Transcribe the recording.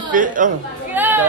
Oh.